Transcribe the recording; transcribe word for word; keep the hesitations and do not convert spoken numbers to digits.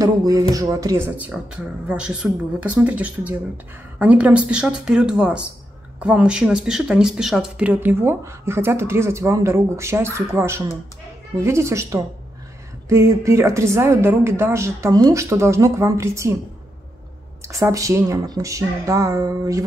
Дорогу, я вижу, отрезать от вашей судьбы. Вы посмотрите, что делают. Они прям спешат вперед вас. К вам мужчина спешит, они спешат вперед него и хотят отрезать вам дорогу к счастью, к вашему. Вы видите, что? Пере, пере, отрезают дороги даже тому, что должно к вам прийти. Сообщением от мужчины, да, его.